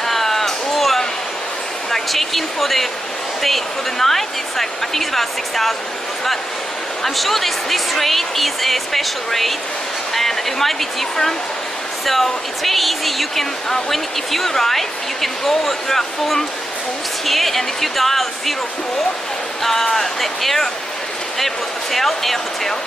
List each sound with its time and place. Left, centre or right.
0.0 s a sound: centre
1.9 s speech: centre
7.0 s speech: centre
19.6 s speech: centre
21.9 s speech: centre